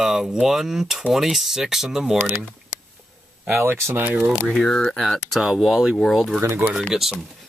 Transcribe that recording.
1:26 in the morning. Alex and I are over here at Wally World. We're going to go ahead and get some